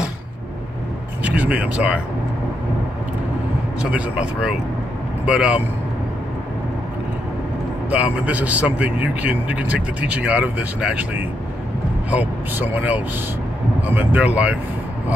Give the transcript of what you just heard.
Excuse me, I'm sorry. Something's in my throat. But and this is something you can take the teaching out of this and actually help someone else in their life.